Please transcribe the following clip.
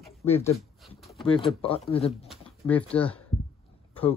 With the